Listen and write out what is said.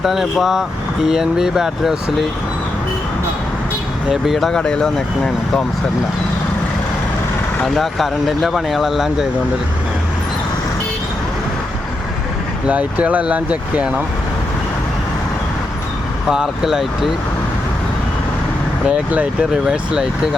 ഇപ്പോൾ ENV battery ഹൗസിൽ എബിയുടെ കടയിൽ വന്നേക്കണേണ്, തോമസേട്ടന്റെ. അതിന്റെ ആ കറണ്ടിന്റെ പണികളെല്ലാം ചെയ്തുകൊണ്ടിരിക്കണേ. ലൈറ്റുകളെല്ലാം ചെക്ക് ചെയ്യണം. Park light, brake light, reverse light.